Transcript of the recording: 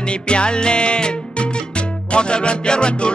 Ipiales. José lo entierro en tu.